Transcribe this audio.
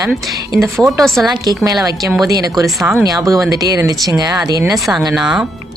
இந்த ஃபோட்டோஸ் எல்லாம் கேக் மேலே வைக்கும்போது எனக்கு ஒரு சாங் ஞாபகம் வந்துகிட்டே இருந்துச்சுங்க. அது என்ன சாங்குனா,